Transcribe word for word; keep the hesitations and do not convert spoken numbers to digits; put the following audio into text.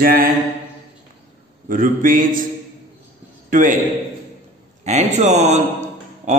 Jan rupees twelve and so on.